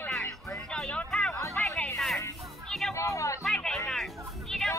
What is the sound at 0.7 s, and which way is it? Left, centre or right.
Music, centre.